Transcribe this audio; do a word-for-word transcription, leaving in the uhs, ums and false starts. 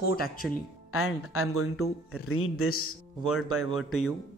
Quote actually, and I'm going to read this word by word to you.